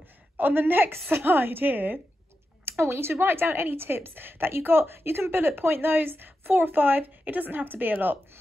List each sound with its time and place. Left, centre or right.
0.4 s a woman's voice: right
2.6 s a woman's voice: right